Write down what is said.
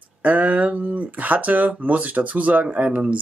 Hatte, muss ich dazu sagen, einen